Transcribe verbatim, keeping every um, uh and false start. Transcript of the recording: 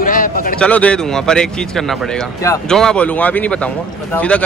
चलो दे दूंगा, पर एक चीज करना पड़ेगा। क्या? जो मैं बोलूंगा अभी नहीं बताऊंगा, सीधा।